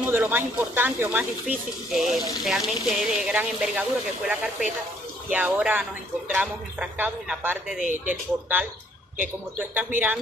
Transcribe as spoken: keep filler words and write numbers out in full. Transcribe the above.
De lo más importante o más difícil, que realmente es de gran envergadura, que fue la carpeta, y ahora nos encontramos enfrascados en la parte de, del portal, que como tú estás mirando,